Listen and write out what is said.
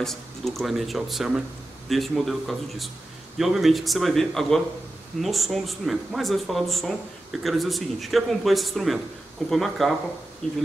Do clarinete Alto Selmer deste modelo por causa disso. E obviamente que você vai ver agora no som do instrumento. Mas antes de falar do som, eu quero dizer o seguinte: o que acompanha esse instrumento? Acompanha uma capa.